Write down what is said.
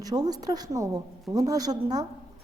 Нічого страшного, вона ж одна.